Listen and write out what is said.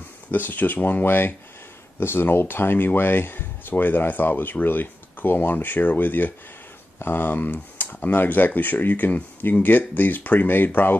This is just one way. This is an old-timey way. It's a way that I thought was really cool. I wanted to share it with you. I'm not exactly sure. You can get these pre-made probably.